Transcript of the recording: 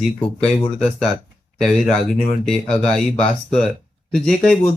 खूप काही बोलत असतात. त्यावेळी रागिणी म्हणते, अगं आई बास कर, तू जे काही बोल.